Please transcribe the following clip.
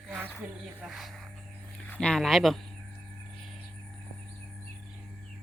งาขึ้นอีกละ หญ้าหลายบ่